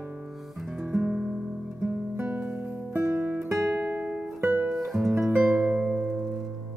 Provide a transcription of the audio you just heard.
(no speech)